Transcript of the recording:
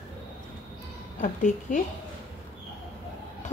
अब देखिए।